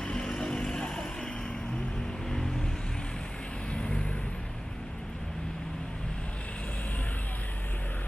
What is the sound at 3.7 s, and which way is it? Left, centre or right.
Vehicle, left.